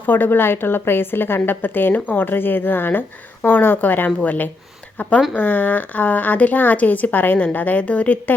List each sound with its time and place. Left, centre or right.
0.0 s a woman's voice: left